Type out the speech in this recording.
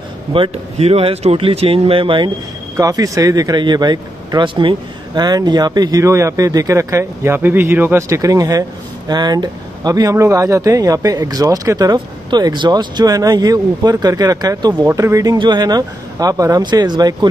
But Hero has totally change my mind. काफ़ी सही दिख रही है bike, trust me. And यहाँ पे हीरो यहाँ पे देके रखा है, यहाँ पे भी हीरो का स्टिकरिंग है। एंड अभी हम लोग आ जाते हैं यहाँ पे एग्जॉस्ट के तरफ। तो एग्जॉस्ट जो है ना ये ऊपर करके रखा है, तो वाटर वेडिंग जो है ना आप आराम से इस बाइक को।